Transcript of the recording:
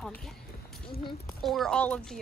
Or all of the